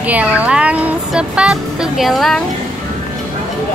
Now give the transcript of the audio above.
Gelang, sepatu gelang.